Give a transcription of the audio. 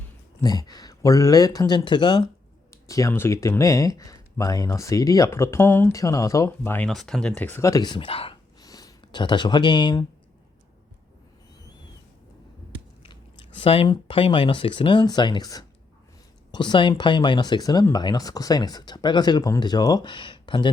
네, 원래 탄젠트가 기함수이기 때문에 마이너스 1이 앞으로 통 튀어나와서 마이너스 탄젠트 x가 되겠습니다. 자, 다시 확인. 사인 파이 마이너스 x는 사인 x, 코사인 파이 마이너스 x는 마이너스 코사인 x. 자, 빨간색을 보면 되죠. 탄젠트.